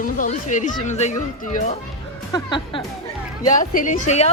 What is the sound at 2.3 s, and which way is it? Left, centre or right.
Speech, centre.